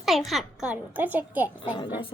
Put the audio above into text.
ใส่ผักก่อนก็จะแกะใส่ผัก